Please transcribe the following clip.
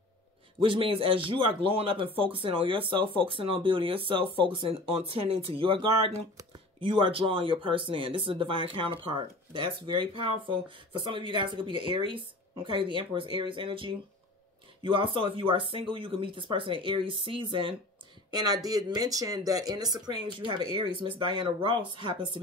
Which means as you are glowing up and focusing on yourself, focusing on building yourself, focusing on tending to your garden, you are drawing your person in. This is a divine counterpart. That's very powerful. For some of you guys, it could be an Aries. Okay, the Emperor's Aries energy. You also, if you are single, you can meet this person in Aries season. And I did mention that in the Supremes, you have an Aries. Miss Diana Ross happens to